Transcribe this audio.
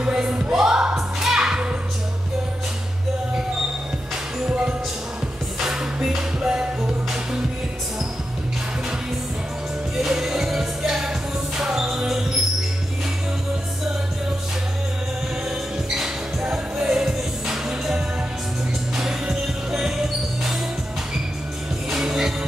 Oh, yeah.